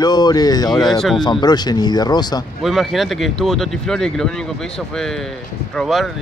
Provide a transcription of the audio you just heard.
Flores, ahora con Fanproyen y De Rosa. Vos imaginate que estuvo Toti Flores y que lo único que hizo fue robar.